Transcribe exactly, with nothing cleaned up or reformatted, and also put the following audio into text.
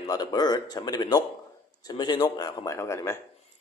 Not a bird. ฉันไม่ได้เป็นนก ฉันไม่ใช่นกอ่าความหมายเท่ากันเห็นไหม